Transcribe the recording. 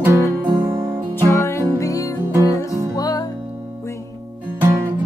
Try and be with what we.